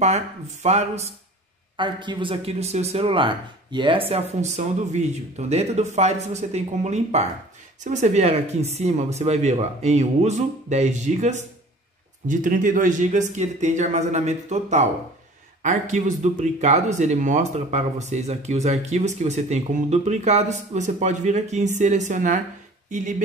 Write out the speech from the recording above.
Limpar vários arquivos aqui do seu celular. E essa é a função do vídeo. Então, dentro do Files você tem como limpar. Se você vier aqui em cima, você vai ver, ó, em uso, 10 GB de 32 GB que ele tem de armazenamento total. Arquivos duplicados, ele mostra para vocês aqui os arquivos que você tem como duplicados. Você pode vir aqui em selecionar e liberar.